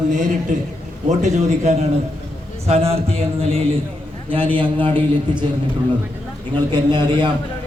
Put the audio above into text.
നേരിട്ട് വോട്ട് ചോദിക്കാനാണ് സ്ഥാനാർത്ഥി എന്ന നിലയിൽ ഞാൻ ഈ അങ്ങാടിയിൽ എത്തിച്ചേർന്നിട്ടുള്ളത്. നിങ്ങൾക്ക് എന്നെ അറിയാം.